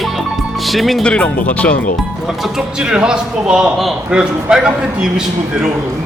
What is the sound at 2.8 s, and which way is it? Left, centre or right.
A man's voice, centre.